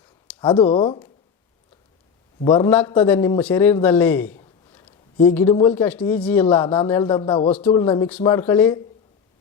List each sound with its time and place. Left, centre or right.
0.3 s speech: centre
2.4 s a man's voice: centre